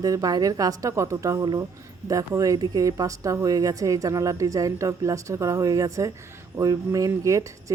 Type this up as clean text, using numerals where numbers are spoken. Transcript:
বাইরের কাজটা কতটা হলো দেখো, এইদিকে এই পাশটা হয়ে গেছে, এই জানালার ডিজাইনটাও প্লাস্টার করা হয়ে গেছে। ওই মেন গেট।